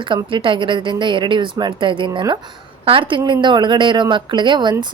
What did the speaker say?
Complete ಆಗಿರೋದ್ರಿಂದ ಎರಡು use ಮಾಡ್ತಾ ಇದ್ದೀನಿ ನಾನು. 6 ತಿಂಗಳಿಂದ ಒಳಗಡೆ ಇರೋ ಮಕ್ಕಳಿಗೆ ಒಂದು.